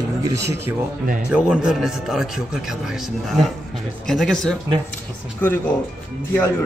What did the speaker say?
유기를 시키고 네. 요거는 드러내서 따로 키우고 그렇게 하도록 하겠습니다. 네, 알겠습니다. 괜찮겠어요? 네, 좋습니다. 그리고 TRU.